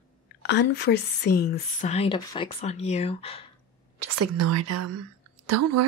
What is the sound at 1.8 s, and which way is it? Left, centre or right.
Speech, left.